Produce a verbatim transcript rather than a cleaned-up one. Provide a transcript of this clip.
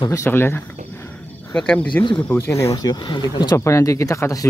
Bagus ya kelihatan. Ngecamp di sini juga bagus ini, Mas Yo. Nanti kalau Coba nanti kita ke atas.